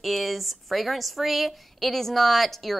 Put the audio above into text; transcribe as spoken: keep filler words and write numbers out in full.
Is fragrance-free. It is not